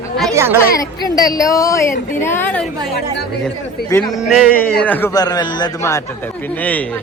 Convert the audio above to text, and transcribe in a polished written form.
ഞങ്ങള് എനക്കുണ്ടല്ലോ, എന്തിനാണ് ഒരു പിന്നെ എന്നൊക്കെ പറഞ്ഞു എല്ലാം മാറ്റട്ടെ. പിന്നെ.